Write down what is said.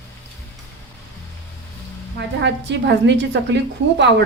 माझ्या हातची भाजणीची चकली खूप आवडते.